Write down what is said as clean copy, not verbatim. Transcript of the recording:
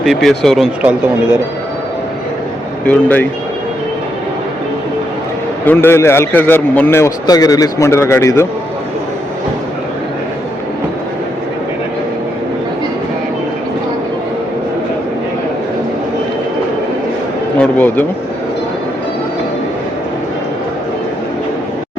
TPS ಅವರು ಒಂದು stall ತೊಗೊಂಡಿದ್ದಾರೆ. ಹ್ಯುಂಡೈಯಲ್ಲಿ ಅಲ್ಕಜಾರ್ ಮೊನ್ನೆ ಹೊಸದಾಗಿ ರಿಲೀಸ್ ಮಾಡಿರೋ ಗಾಡಿ ಇದು. ನೋಡ್ಬೋದು.